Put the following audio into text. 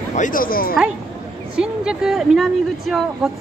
はい、どうぞ。はい、新宿南口をご